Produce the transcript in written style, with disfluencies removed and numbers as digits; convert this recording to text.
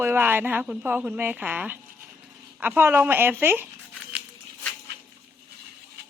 วยวายนะคะ คุณพ่อคุณแม่ขา อ่ะพ่อลองมาแอบสิ